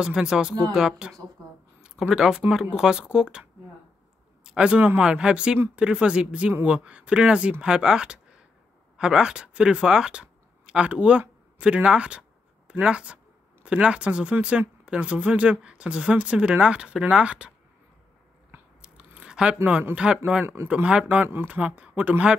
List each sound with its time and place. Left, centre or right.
0.0 s speech: centre
4.5 s speech: centre
18.8 s biting: centre
20.0 s speech: centre